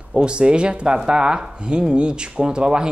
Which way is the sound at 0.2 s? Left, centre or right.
Right.